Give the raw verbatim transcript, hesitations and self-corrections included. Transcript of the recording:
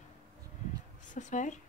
صفر.